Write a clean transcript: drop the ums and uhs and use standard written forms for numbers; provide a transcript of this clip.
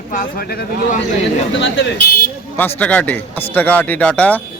5 টাকা আটি, 5 টাকা আটি ডাটা।